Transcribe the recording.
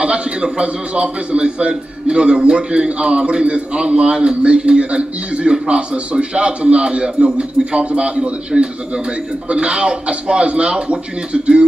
I was actually in the president's office and they said, you know, they're working on putting this online and making it an easier process. So shout out to Nadia. You know, we talked about, you know, the changes that they're making. But now, as far as now, what you need to do